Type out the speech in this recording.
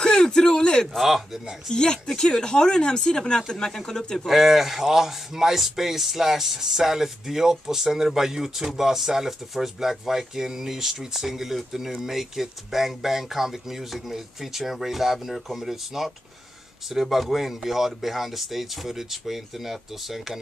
Sjukt roligt! Ja, det är nice. Jättekul! Har du en hemsida på nätet man kan kolla upp dig på? Ja, MySpace/Salif Diop och sen är det bara YouTube, Salif the First Black Viking, ny street single ute nu, Make It, Bang Bang, Convict Music med featuring Ray Lavender kommer ut snart. Så det är bara att gå in, vi har det behind the stage footage på internet och sen kan